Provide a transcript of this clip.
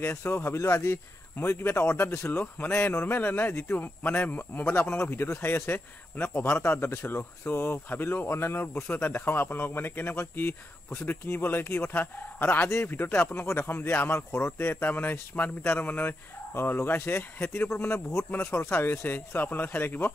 চ' ভাবিলোঁ আজি মই কিবা এটা অৰ্ডাৰ দিছিলোঁ, মানে নৰ্মেল এনে যিটো মানে মোবাইলত আপোনালোকৰ ভিডিঅ'টো চাই আছে, মানে কভাৰ এটা অৰ্ডাৰ দিছিলোঁ। চ' ভাবিলোঁ অনলাইনৰ বস্তু এটা দেখাওঁ আপোনালোকক, মানে কেনেকুৱা কি বস্তুটো কিনিব লাগে, কি কথা। আৰু আজিৰ ভিডিঅ'তে আপোনালোকক দেখাম যে আমাৰ ঘৰতে এটা মানে স্মাৰ্ট মিটাৰ মানে লগাইছে, সেইটোৰ ওপৰত মানে বহুত মানে চৰ্চা হৈ আছে। চ' আপোনালোকে চাই থাকিব।